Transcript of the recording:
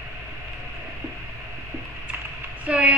So yeah.